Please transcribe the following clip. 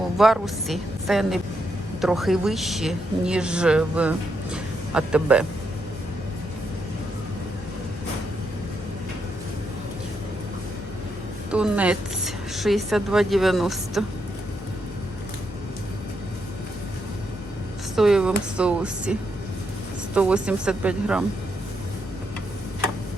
В Варусі ціни трохи вищі, ніж в АТБ. Тунець 62,90 в соєвому соусі 185 грам.